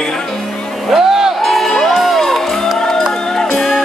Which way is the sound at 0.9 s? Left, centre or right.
Centre.